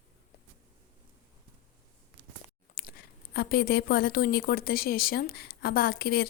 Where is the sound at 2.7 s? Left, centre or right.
Left.